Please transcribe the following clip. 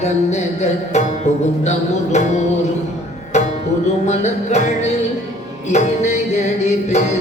கன்னக புகுந்தமுதோறும் புது மலர்களில் இணையடி.